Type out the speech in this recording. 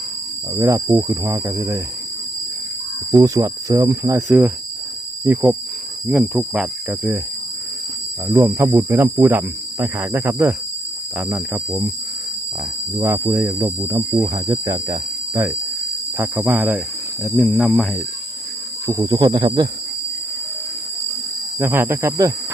เวลาปู่ขึ้นหอก็จะได้ ปู่สวดเสริมรายชื่อ มีครบ เงินทุกบาทก็จะร่วมทำบุญไปนำปู่ดำต่างหากนะครับเด้อ ตามนั้นครับผม หรือว่าผู้ใดอยากร่วมบุญนำปู่ 578 ก็ได้ ทักเข้ามาได้ แอดมินนำมาให้ทุกผู้ทุกคนนะครับเด้อ อย่าพลาดนะครับเด้อ